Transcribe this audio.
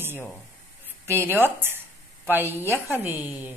Вперед! Поехали!